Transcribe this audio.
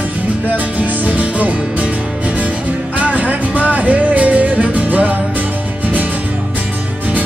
Hear that whistle blowing, I hang my head and cry.